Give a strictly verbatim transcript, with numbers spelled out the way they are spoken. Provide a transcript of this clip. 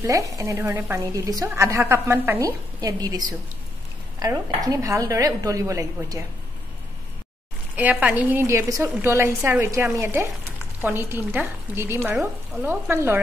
পেলাই এনেধৰণে পানী দি দিছোঁ। আধা কাপমান পানী ইয়াত দি দিছোঁ আৰু এইখিনি ভালদৰে উতলিব লাগিব। এতিয়া এয়া পানীখিনি দিয়াৰ পিছত উতল আহিছে আৰু এতিয়া আমি ইয়াতে কণী তিনিটা দি দিম আৰু অলপমান লৰাই।